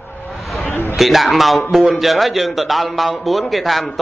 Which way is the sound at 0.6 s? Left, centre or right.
Left.